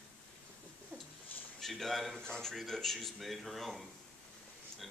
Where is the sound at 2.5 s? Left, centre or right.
Centre.